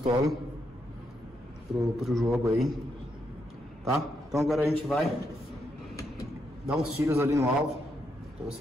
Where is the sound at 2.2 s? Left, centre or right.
Centre.